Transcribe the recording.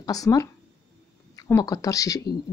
الأسمر، وما كترش.